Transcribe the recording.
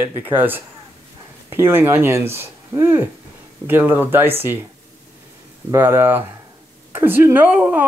Because peeling onions get a little dicey, but because you know how